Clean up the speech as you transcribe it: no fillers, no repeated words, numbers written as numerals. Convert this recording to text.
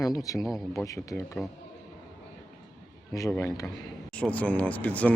Ну, ціна, ви бачите, яка живенька. Що це у нас? Підземелля.